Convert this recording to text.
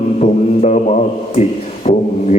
തുണ്ടമാക്കി പൊങ്ങി.